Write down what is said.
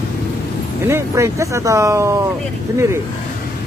Ini franchise atau sendiri?